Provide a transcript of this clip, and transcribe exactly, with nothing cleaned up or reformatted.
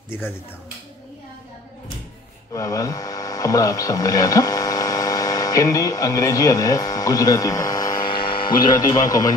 दिखा देता हूँ। અહેવાલ હમણાં આપ સાંભળી રહ્યા હતા. હિન્દી, અંગ્રેજી અને ગુજરાતીમાં ગુજરાતીમાં.